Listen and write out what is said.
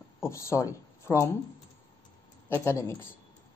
Oh, sorry, from academics.